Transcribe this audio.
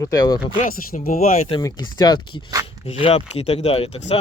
Круте, лакокрасочне, буває там якісь цятки, жабки і так далі. Так само.